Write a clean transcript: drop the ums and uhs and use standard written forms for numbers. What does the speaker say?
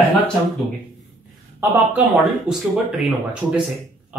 पहला चंक दोगे। अब आपका मॉडल उसके ऊपर ट्रेन होगा छोटे से।